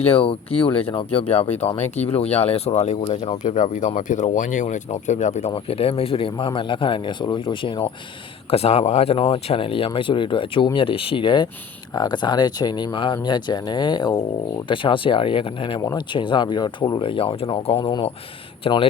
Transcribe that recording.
လေးကို key ကိုလည်းကျွန်တော်ပြောပြပေးသွားမယ်။ Key ဘယ်လိုရလဲဆိုတာလေးကိုလည်းကျွန်တော်ပြောပြပေးသွားမှာဖြစ်တယ်လို့1ချင်းကိုလည်းကျွန်တော်ပြောပြပေးသွားမှာဖြစ်တယ်မိတ်ဆွေတွေမှားမှန်လက်ခံနိုင်တယ်ဆိုလို့ရှိရင်တော့ကစားပါ။ကျွန်တော် channel လေးကမိတ်ဆွေတွေအတွက်အကျိုးမြတ်တွေရှိတယ်အာကစားတဲ့ချိန်လေးမှာအမြတ်ကျန်တယ်ဟိုတခြားဆရာတွေရဲ့ဂဏန်းနဲ့ပေါ့နော်ချိန်ဆပြီးတော့ထုတ်လို့လည်းရအောင်ကျွန်တော်အကောင်းဆုံးတော့ကျွန်တော်လည်း။